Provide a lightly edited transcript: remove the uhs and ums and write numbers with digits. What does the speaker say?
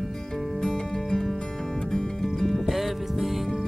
Everything.